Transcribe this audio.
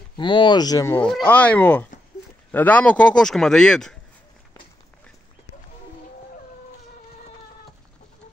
Možemo, ajmo. Da damo kokoškama da jedu.